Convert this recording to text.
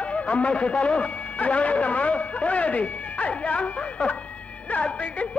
అమ్మాయి సీతాలు, ఏమైందమ్మా? ఏమైంది? అయ్యా, నా బిడ్డ.